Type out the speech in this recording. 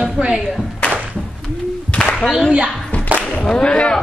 Prayer. Hallelujah. All right.